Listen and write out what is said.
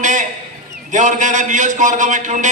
దేవరకద్ర నియోజకవర్గం ఎట్లుండే?